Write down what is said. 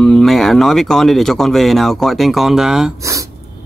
Mẹ nói với con đi để cho con về nào, gọi tên con ra.